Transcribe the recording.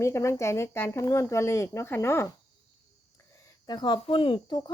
มีกำลังใจในการคำนวณตัวเลขเนาะค่ะเนาะ ก็ขอบคุณทุก